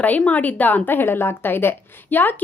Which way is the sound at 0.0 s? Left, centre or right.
Left.